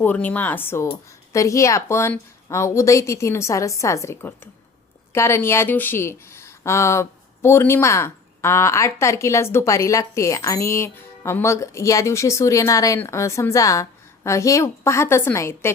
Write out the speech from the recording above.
पौर्णिमा असो, तर ही आपण उदयतिथीनुसारच साजरी करतो. कारण या दिवशी पौर्णिमा 8 तारखेलाच दुपारी लागते आणि मग या दिवशी सूर्यनारायण समजा हे पाहतच नाही.